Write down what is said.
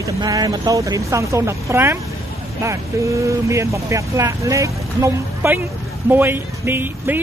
ចំណែកម៉ូតូតរីមសង់015បាទគឺមានបំពាក់ផ្លាកលេខភ្នំពេញ 1DB។